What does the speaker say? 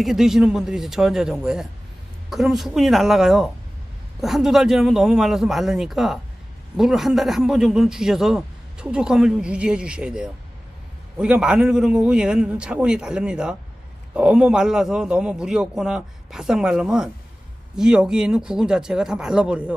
이렇게 넣으시는 분들이 있어요. 저온자전구에. 그럼 수분이 날아가요. 한두 달 지나면 너무 말라서 마르니까 물을 한 달에 한 번 정도는 주셔서 촉촉함을 좀 유지해 주셔야 돼요. 우리가 마늘 그런 거고 얘는 좀 차원이 다릅니다. 너무 말라서 너무 물이 없거나 바싹 말르면 이 여기에 있는 구근 자체가 다 말라버려요.